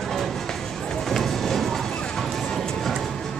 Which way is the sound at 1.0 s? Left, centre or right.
Centre.